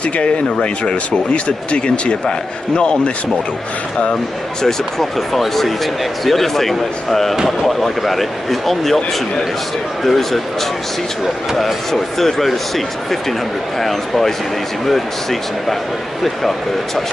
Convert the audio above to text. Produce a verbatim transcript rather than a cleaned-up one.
To get in a Range Rover Sport and used to dig into your back. Not on this model. Um, so it's a proper five-seater. The other thing uh, I quite like about it is on the option list there is a two-seater, uh, sorry, third row seat. fifteen hundred pounds buys you these emergency seats in the back that flick up at a touch.